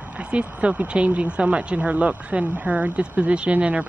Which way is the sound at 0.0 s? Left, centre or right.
Right.